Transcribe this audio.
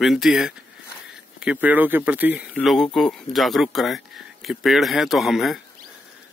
विनती है कि पेड़ों के प्रति लोगों को जागरूक कराएं कि पेड़ हैं तो हम हैं।